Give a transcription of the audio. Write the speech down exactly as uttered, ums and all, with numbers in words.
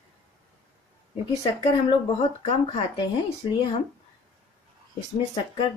क्योंकि शक्कर हम लोग बहुत कम खाते हैं, इसलिए हम इसमें शक्कर।